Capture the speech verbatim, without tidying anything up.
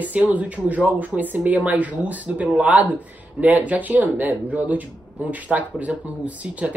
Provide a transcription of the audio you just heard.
Nos últimos jogos com esse meia mais lúcido pelo lado, né? Já tinha, né, um jogador de bom destaque, por exemplo, no Hull City na